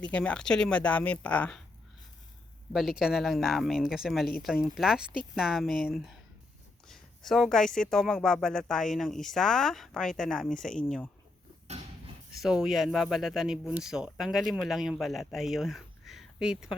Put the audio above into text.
Di kami, actually madami pa. Balikan na lang namin kasi maliit lang yung plastic namin. So guys, ito magbabalat tayo ng isa. Pakita namin sa inyo. So yan, babalatan ni Bunso. Tanggalin mo lang yung balat. Ayun. Wait.